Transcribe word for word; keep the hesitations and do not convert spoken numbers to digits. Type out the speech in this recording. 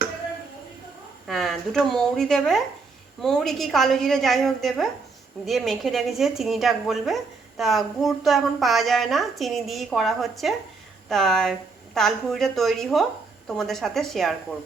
হ্যাঁ, দুটো মৌরি দেবে, মৌরি কি কালো জিরে যাই হোক দেবে, দিয়ে মেখে রেখেছে। চিনিটা বলবে, তা গুড় তো এখন পাওয়া যায় না, চিনি দিয়েই করা হচ্ছে। তা তালপুরিটা তৈরি হোক, তোমাদের সাথে শেয়ার করব।